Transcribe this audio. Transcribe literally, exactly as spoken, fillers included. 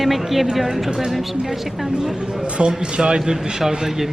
Yemek yiyebiliyorum. Çok özlemişim gerçekten bunu. Son iki aydır dışarıda.